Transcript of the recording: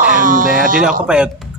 Ember. Jadi aku pakai.